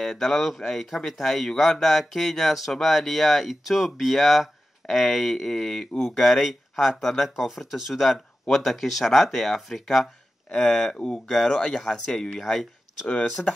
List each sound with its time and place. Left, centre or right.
0.0 s speech: centre
10.5 s speech: centre
13.1 s speech: left